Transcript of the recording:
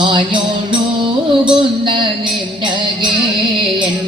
പാഞ്ഞൊഴുകുന്ന നിമ്നകേ.